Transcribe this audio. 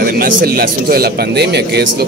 Además, el asunto de la pandemia, que es lo